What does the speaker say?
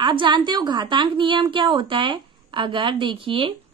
आप जानते हो घातांक नियम क्या होता है। अगर देखिए